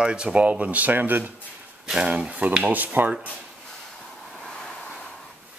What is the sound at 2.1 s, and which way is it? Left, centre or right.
Speech, right.